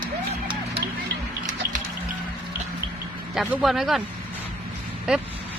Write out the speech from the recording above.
จับลูกบอลไว้ก่อน เอ๊บ